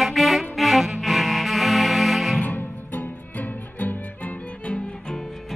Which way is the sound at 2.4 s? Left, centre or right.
Left.